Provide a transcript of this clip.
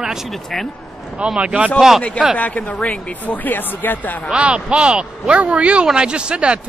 Actually to 10. Oh my God, Paul. He's hoping they get back in the ring before he has to get that high. Wow, Paul, where were you when I just said that?